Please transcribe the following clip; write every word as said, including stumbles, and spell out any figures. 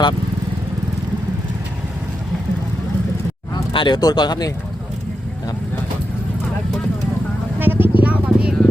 ครับ อ่าเดี๋ยวตรวจก่อนครับนี่ นะครับ ในกระติกมีเหล้าป่ะพี่